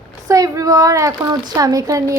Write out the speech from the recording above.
so everyone, এখন হচ্ছে আমি এখানে নিয়ে